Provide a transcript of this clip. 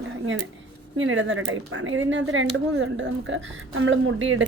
ഇങ്ങനെ ഇങ്ങനെ ഇടുന്നൊരു ടൈപ്പാണ്. ഇതിനകത്ത് 2-3 ഇതുണ്ട്. നമ്മൾ മുടി.